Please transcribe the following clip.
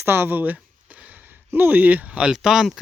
Ставили. Ну і альтанка.